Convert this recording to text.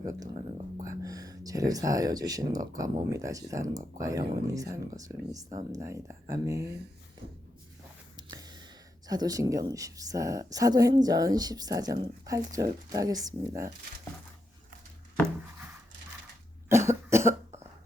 교통하는 것과 죄를 사하여 주시는 것과 몸이 다시 사는 것과 영원히 사는 것을 믿사옵나이다. 아멘. 사도행전 14장 8절부터 하겠습니다.